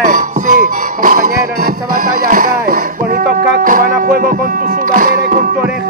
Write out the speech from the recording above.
Sí, compañero, en esta batalla cae. Bonitos cascos van a juego con tu sudadera y con tu oreja.